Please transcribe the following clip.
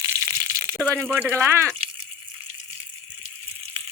கொஞ்சம் போட்டுக்கலாம்.